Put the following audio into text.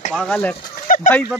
पागल है भाई।